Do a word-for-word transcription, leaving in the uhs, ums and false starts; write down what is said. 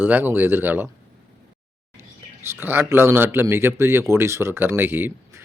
அதுதாங்க உங்கள் எதிர்காலம். ஸ்காட்லாந்து நாட்டில் மிகப்பெரிய கோடீஸ்வரர் கர்னகி.